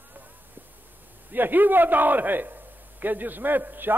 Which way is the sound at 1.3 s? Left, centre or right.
Right.